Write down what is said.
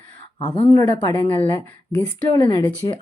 அவங்களோட படங்களில் கெஸ்ட் ரோல நடித்து.